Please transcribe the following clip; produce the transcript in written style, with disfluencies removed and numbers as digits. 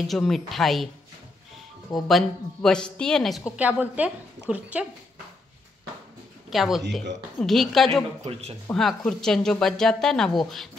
जो मिठाई वो बचती है ना, इसको क्या बोलते हैं? खुरचन क्या बोलते हैं? घी का जो खुरचन, हाँ खुरचन जो बच जाता है ना वो।